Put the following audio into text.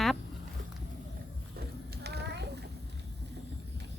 บ